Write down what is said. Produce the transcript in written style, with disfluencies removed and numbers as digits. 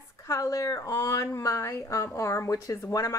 Color on my arm, which is one of my